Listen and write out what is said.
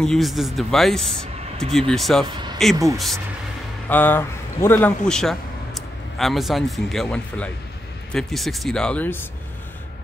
Use this device to give yourself a boost. Mura lang po siya. Amazon, you can get one for like $50, $60.